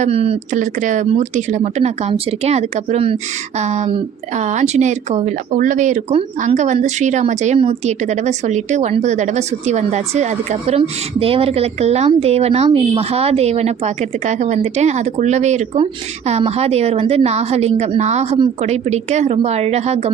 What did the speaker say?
இருக்கிற மூர்த்திகளை மட்டும் நான் காமிச்சிருக்கேன். அதுக்கப்புறம் ஆஞ்சநேயர் கோவில் உள்ளவே இருக்கும். அங்கே வந்து ஸ்ரீராம ஜெயம் 108 தடவை சொல்லிவிட்டு 9 தடவை சுற்றி வந்தாச்சு. அதுக்கப்புறம் தேவர்களுக்கெல்லாம் தேவனாம் என் மகாதேவனை பார்க்கறதுக்காக வந்துட்டேன். அதுக்குள்ளவே இருக்கும். மகாதேவர் வந்து நாகலிங்கம், நாகம் கொடைப்பிடிக்க ரொம்ப அழகாக.